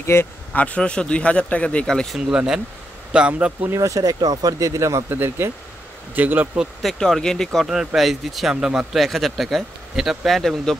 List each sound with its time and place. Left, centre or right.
0.0 s speech: left
0.5 s a man's voice: left
2.1 s speech: centre
3.7 s speech: right
5.1 s speech: right
6.8 s speech: centre
7.6 s speech: centre
9.0 s speech: centre